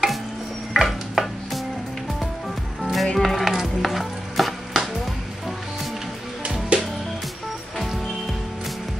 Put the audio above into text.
Lagay na rin natin.